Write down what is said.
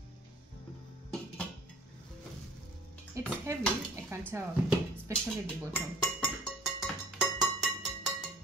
It's heavy, I can tell, especially the bottom.